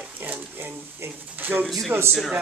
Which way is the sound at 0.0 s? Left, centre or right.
Right.